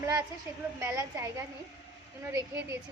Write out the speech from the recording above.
আছে, সেগুলো মেলার জায়গা নেই, সেগুলো রেখেই দিয়েছি।